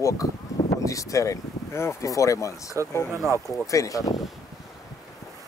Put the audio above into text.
Walk on this terrain before a month. ከቆመ ነው እኮ walk Finish. የምታደርገው።